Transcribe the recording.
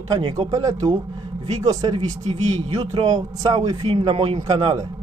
Taniego peletu. Vigo Serwis TV, jutro cały film na moim kanale.